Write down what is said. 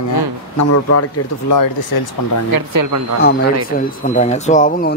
நம்மளோட ப்ராடக்ட் எடுத்து ஃபுல்லாக எடுத்து சேல்ஸ் பண்ணுறாங்க. எடுத்து சேல் பண்ணுறாங்க. ஆமாம், எடுத்து சேல்ஸ் பண்ணுறாங்க. ஸோ அவங்க.